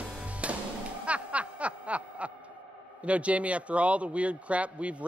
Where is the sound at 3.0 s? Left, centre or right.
Right.